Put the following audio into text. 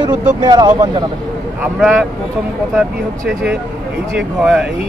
উদ্যোগ নেওয়ার আহ্বান জানাবেন। আমরা প্রথম কথাটি হচ্ছে যে এই